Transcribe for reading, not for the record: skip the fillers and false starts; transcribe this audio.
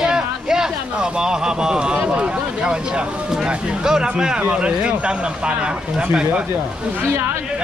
好无好无好无，开玩笑。来，够人买啊，无人叮当200尔，200块。是啊。